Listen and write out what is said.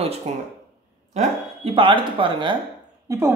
வச்சுக்கோங்க. இப்போ அடுத்து பாருங்கள். இப்போ